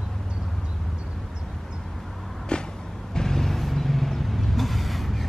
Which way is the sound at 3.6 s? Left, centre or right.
Centre.